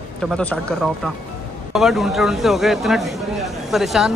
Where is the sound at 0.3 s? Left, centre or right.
Centre.